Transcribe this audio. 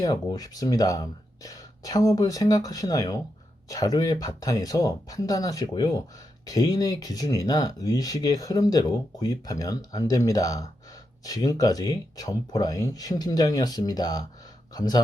하고 싶습니다. 창업을 생각하시나요? 자료의 바탕에서 판단하시고요. 개인의 기준이나 의식의 흐름대로 구입하면 안 됩니다. 지금까지 점포라인 심팀장이었습니다. 감사합니다.